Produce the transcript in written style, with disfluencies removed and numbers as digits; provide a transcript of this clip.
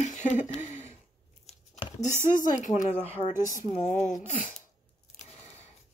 This is like one of the hardest molds.